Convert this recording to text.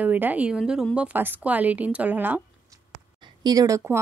விட இது வந்து ரொம்ப ஃபஸ்ட் குவாலிட்டின்னு சொல்லலாம். இதோட.